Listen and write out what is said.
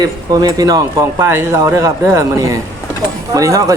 พ่อแม่พี่น้องปองป้ายคือเราเด้อครับเด้อมื้อนี้เฮาก็